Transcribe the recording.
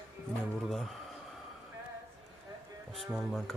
Yine burada Osmanlı'dan.